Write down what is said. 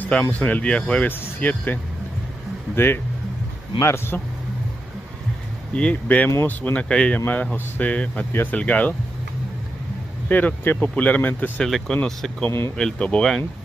Estamos en el día jueves 7 de marzo y vemos una calle llamada José Matías Delgado, pero que popularmente se le conoce como el Tobogán.